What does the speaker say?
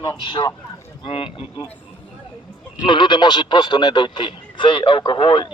Що ну, люди можуть просто не дойти. Цей алкоголь.